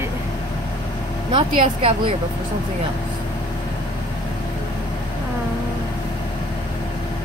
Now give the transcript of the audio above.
Not the Escavalier, but for something else.